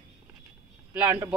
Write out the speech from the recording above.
Plant.